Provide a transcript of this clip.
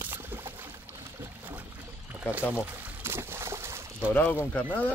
Acá estamos dorado con carnada.